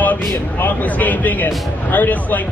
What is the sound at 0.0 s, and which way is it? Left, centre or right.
Speech, left.